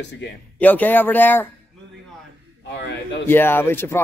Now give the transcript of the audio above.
Just a game. You okay over there? Moving on. All right. That was Yeah, we should probably.